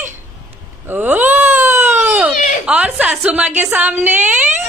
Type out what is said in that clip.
ओ, और सासू माँ के सामने।